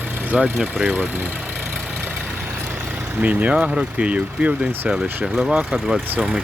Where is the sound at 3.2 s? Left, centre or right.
Right.